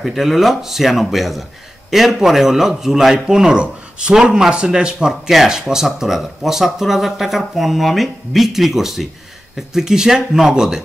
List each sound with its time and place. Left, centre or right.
0.0 s a man's voice: centre